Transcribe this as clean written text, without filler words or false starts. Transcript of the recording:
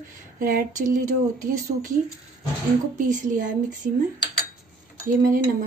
Red chilli जो होती है सूखी, इनको पीस लिया है मिक्सी में। ये मैंने नमक।